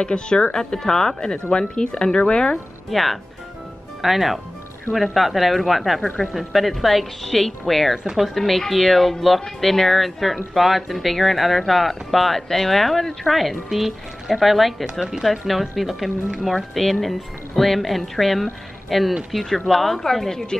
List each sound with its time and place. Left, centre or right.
0.0 s speech: left
2.9 s speech: centre
8.0 s speech: centre
8.4 s speech: centre
15.0 s speech: centre
15.4 s speech: centre